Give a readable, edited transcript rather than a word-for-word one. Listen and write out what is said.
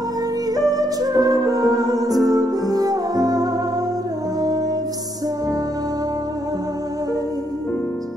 Your troubles will be out of sight.